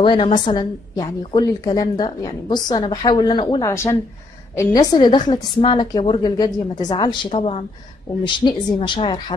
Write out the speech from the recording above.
مثلا، يعني كل الكلام ده. يعني بص، أنا بحاول ان أنا أقول علشان الناس اللي داخله تسمع لك يا برج الجدي ما تزعلش طبعا، ومش نأذي مشاعر حد.